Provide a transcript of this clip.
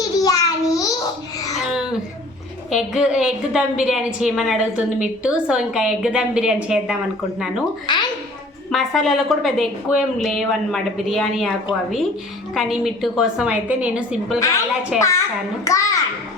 Biryani. Egg dum biryani చేయమని అడుగుతుంది Mittu. So ఇంకా ఎగ్ దమ్ బిర్యానీ చేద్దాం అనుకుంటున్నాను. మసాలాలు కూడా పెద్ద ఎక్కువ ఏం లేవన్నమాట, బిర్యానీ ఆకు అవి. కానీ మిట్టు కోసం అయితే నేను సింపుల్గా ఎలా చేస్తాను.